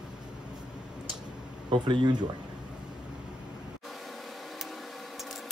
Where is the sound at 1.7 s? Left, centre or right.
Right.